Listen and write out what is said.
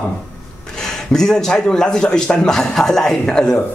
Mit dieser Entscheidung lasse ich Euch dann mal allein. Also.